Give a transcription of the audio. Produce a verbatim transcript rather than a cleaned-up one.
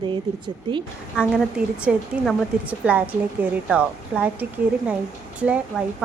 ദേ തിരിച്ചെത്തി. അങ്ങനെ തിരിച്ചെത്തി. നമ്മൾ തിരിച്ച് ഫ്ലാറ്റിലേക്ക് കയറി കേട്ടോ. ഫ്ലാറ്റിൽ കയറി നൈറ്റിലെ വൈബ്.